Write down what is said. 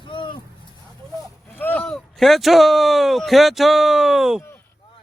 ખેંચો ખેંચો.